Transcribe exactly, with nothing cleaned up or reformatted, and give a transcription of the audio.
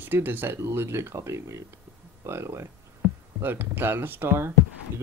Dude is like literally copying me, by the way. Look, Dinosaur. You